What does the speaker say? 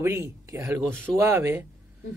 Brie, que es algo suave.